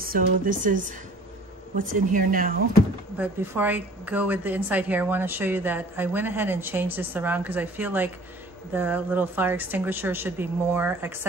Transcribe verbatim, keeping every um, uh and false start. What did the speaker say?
So this is what's in here now. But before I go with the inside here, I wanna show you that I went ahead and changed this around because I feel like the little fire extinguisher should be more accessible.